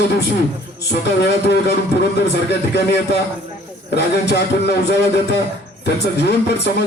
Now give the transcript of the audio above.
दिवशी स्वतः वेळात वेळ काढून पुरंदर सारख्या ठिकाणी येता, राजांच्या आठवणींना उजाळा देता, त्यांचं जीवनपट समाज.